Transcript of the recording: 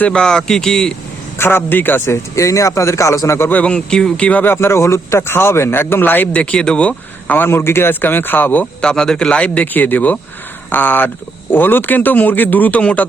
বা কি কি খারাপ দিক আছে, এই নিয়ে আপনাদেরকে আলোচনা করব এবং কিভাবে আপনারা হলুদটা খাওয়াবেন একদম লাইভ দেখিয়ে দেবো। আমার মুরগিকে আজকে আমি খাওয়াবো, তো আপনাদেরকে লাইভ দেখিয়ে দেবো। আর হলুদ কিন্তু মুরগি দ্রুত মোটা।